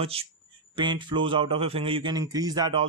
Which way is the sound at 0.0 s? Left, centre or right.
Centre.